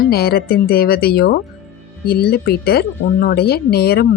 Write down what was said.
நேரத்தின் தேவதையோ, இல்லை பீட்டர், உன்னுடைய நேரம்.